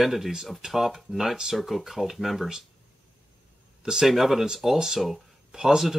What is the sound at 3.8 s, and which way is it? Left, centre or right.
Speech, centre.